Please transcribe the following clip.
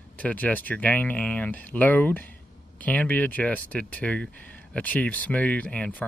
To adjust your gain and load can be adjusted to achieve smooth and firm.